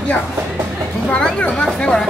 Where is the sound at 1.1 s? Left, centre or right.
Centre.